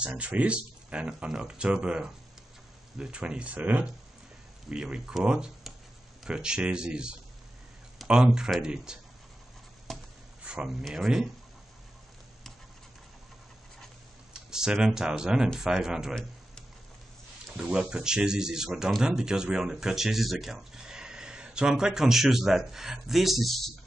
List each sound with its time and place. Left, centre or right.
0.0 s speech: right
9.9 s a sound: centre
10.4 s a sound: centre
10.8 s speech: centre
14.5 s speech: centre
17.6 s speech: centre